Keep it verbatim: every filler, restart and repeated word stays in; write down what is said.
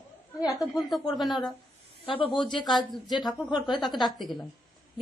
আরে এত ভুল তো করবে না ওরা। তারপর বউ যে কাজ, যে ঠাকুর ঘর করে তাকে ডাকতে গেলাম।